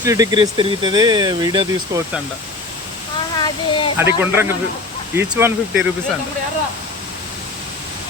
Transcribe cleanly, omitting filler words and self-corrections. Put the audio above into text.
Degrees తిరుగుతుంది, video తీసుకోవచ్చు అంట. అది గుండ్రంగా ఈచ్ 150 రూపీస్ అంట.